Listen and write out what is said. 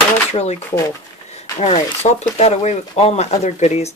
So that's really cool. Alright, so I'll put that away with all my other goodies.